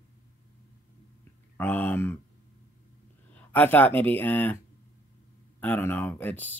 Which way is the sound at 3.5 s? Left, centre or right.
Centre.